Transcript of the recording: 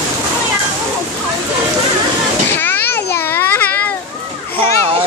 Hello.